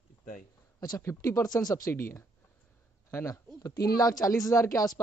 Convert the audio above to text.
इतना ही। अच्छा, 50% सब्सिडी है, है ना? तो 3,40,000 के आसपास।